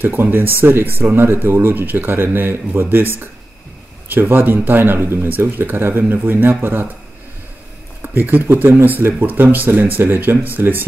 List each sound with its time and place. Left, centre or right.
0.0 s speech: right
8.0 s speech: right